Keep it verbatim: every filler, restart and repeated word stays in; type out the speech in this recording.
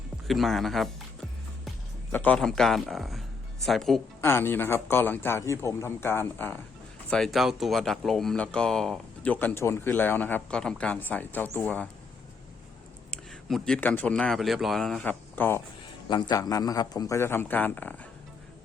ขึ้นมานะครับ แล้วก็ทำการอ่าใส่พุกอ่านี่นะครับ ก็หลังจากที่ผมทำการอ่าใส่เจ้าตัวดักลม แล้วก็ยกกันชนขึ้นแล้วนะครับ ก็ทำการใส่เจ้าตัว หมุดยึดกันชนหน้าไปเรียบร้อยแล้วนะครับ ก็หลังจากนั้นนะครับ ผมก็จะทำการอ่า